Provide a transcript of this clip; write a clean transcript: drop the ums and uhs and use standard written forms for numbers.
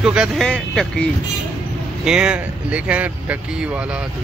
को कहते हैं ढक्की, ये लिखे हैं ढक्की वाला।